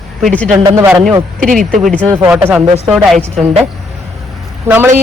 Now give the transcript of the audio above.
പിടിച്ചിട്ടുണ്ടെന്ന് പറഞ്ഞു. ഒത്തിരി വിത്ത് പിടിച്ചത് ഫോട്ടോ സന്തോഷത്തോടെ അയച്ചിട്ടുണ്ട്. നമ്മൾ ഈ